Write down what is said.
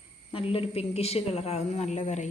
നല്ലൊരു പിങ്കിഷ് കളറാകുന്ന നല്ല വെറൈറ്റി.